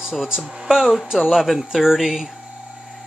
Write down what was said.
So it's about 11:30.